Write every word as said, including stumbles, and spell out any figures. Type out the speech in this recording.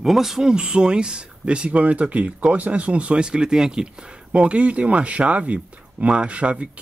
Vamos às funções desse equipamento aqui. Quais são as funções que ele tem aqui? Bom, aqui a gente tem uma chave, uma chave.